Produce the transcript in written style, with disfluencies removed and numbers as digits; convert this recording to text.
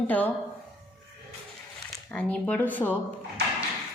आणि बडीसोप.